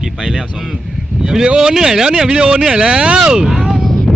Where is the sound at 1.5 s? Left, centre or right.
Centre.